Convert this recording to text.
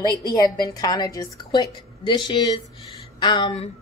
Lately have been kind of just quick dishes.